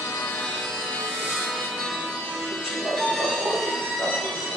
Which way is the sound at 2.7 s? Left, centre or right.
Centre.